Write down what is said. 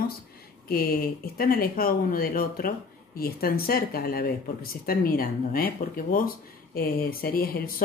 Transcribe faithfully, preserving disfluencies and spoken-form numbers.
Que están alejados uno del otro y están cerca a la vez, porque se están mirando, ¿eh? Porque vos eh, serías el sol.